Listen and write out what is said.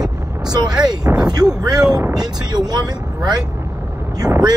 So, hey, if you real into your woman, right? You real.